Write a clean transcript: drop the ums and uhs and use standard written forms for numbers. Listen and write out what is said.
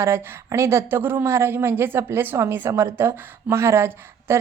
आणि दत्तगुरू महाराज म्हणजेच आपले स्वामी समर्थ महाराज. तर.